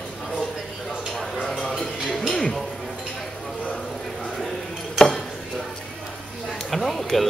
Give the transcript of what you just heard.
Cha nol ag